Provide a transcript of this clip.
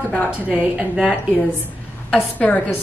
About today, and that is asparagus.